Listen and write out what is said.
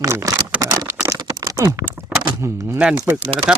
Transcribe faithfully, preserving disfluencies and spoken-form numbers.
นี่ อื้อหือแน่นปึกเลยนะครับ